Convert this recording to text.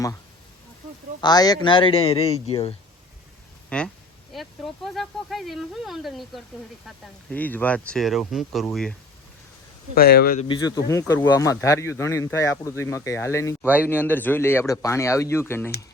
આ એક નારળી અહીં રહી ગઈ હવે. હે? એક ત્રોપો જ આખો ખાઈ જાય, એમાં શું અંદર નીકળતું નથી ખાતાનું. એ જ વાત છે. હવે શું કરવું એ ભાઈ? હવે તો બીજું તો શું કરવું? આમાં ધાર્યું ધણીને થાય આપણું તો એમાં કઈ હાલે નહીં. વાયુની અંદર જોઈ લઈએ આપણે, પાણી આવી ગયું કે નહીં.